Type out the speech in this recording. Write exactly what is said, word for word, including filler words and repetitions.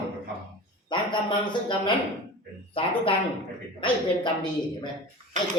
ท ตังกัมมังซึ่งกรรมนั้น สาธุกัง ให้เป็น ให้เป็นกรรมดีเห็นไหมให้